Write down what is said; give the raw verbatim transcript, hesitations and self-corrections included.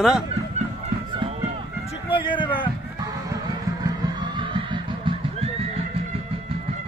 Çıkma geri be.